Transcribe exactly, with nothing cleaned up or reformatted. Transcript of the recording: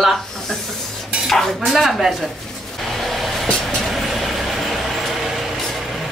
നല്ല കമ്പാരിസൺ.